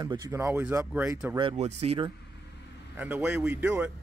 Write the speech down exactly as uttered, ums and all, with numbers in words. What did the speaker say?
But you can always upgrade to redwood cedar. And the way we do it,